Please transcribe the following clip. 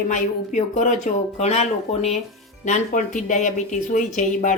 એમાં ઉપયોગ કરો છો. ઘણા લોકોને નાનપણથી જ ડાયાબિટીસ હોય છે, એ બાળકો.